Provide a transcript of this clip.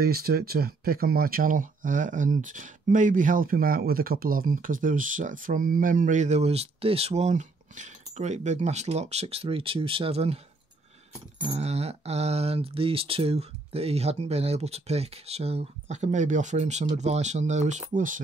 These to pick on my channel and maybe help him out with a couple of them, because there was, from memory, there was this one, great big Masterlock 6327, and these two that he hadn't been able to pick, so I can maybe offer him some advice on those. We'll see.